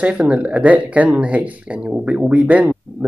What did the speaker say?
شايف ان الأداء كان هايل يعني، وبيبان.